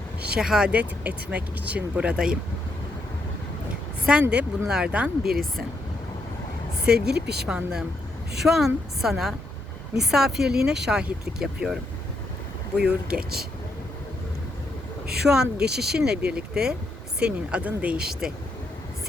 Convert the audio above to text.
Şehadet etmek için buradayım. Sen de bunlardan birisin. Sevgili pişmanlığım, şu an sana misafirliğine şahitlik yapıyorum. Buyur geç. Şu an geçişinle birlikte senin adın değişti.